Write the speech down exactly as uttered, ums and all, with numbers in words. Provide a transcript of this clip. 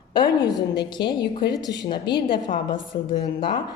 Ön yüzündeki yukarı tuşuna bir defa basıldığında.